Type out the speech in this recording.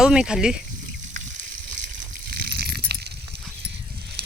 हो मी खाली.